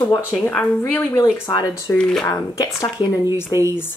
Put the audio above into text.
For watching. I'm really, really excited to get stuck in and use these.